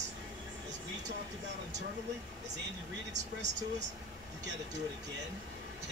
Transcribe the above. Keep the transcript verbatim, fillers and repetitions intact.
As we talked about internally, as Andy Reid expressed to us, you got to do it again.